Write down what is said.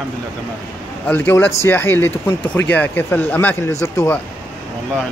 الحمد لله تمام. الجولات السياحية اللي كنت تخرجها، كيف الأماكن اللي زرتوها؟ والله.